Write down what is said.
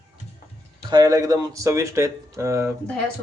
खायला एकदम चविष्ट आहेत. दह्यासोबत.